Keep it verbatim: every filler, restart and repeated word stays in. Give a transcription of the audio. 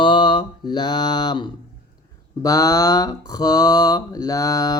লাম, বা খ লাম।